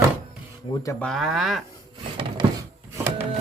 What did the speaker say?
งูจะบ้า